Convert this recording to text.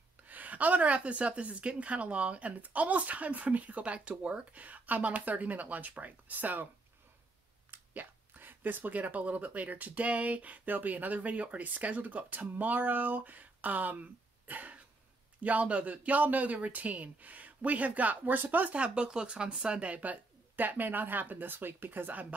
I'm going to wrap this up. This is getting kind of long, and it's almost time for me to go back to work. I'm on a 30-minute lunch break. So, yeah, this will get up a little bit later today. There'll be another video already scheduled to go up tomorrow. Y'all know the routine. We're supposed to have book looks on Sunday, but that may not happen this week because I'm